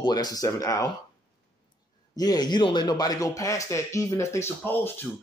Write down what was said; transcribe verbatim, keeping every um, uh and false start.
Boy, that's the seventh hour. Yeah, you don't let nobody go past that, even if they supposed to.